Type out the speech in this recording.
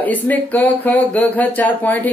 इसमें क ख ग घ 4 पॉइंट है।